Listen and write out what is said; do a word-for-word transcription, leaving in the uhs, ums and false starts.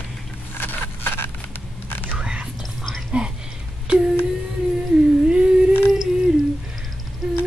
You have to find that.